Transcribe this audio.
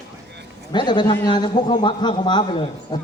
แม้แต่ไปทำงานยังพกเข้ามาผ้าขาวม้าไปเลย